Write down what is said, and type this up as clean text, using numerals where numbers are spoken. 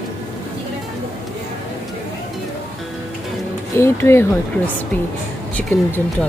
এইটোৱে হয় crispy chicken যোনটো।